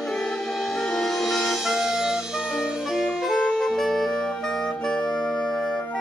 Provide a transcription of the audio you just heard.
(no speech)